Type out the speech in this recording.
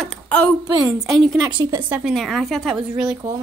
Opens, and you can actually put stuff in there, and I thought that was really cool.